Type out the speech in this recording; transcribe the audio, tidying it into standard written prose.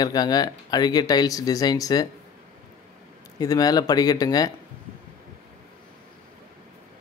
இருக்காங்க. அழகிய tiles designs. இது மேலே படிக்கட்டுங்க.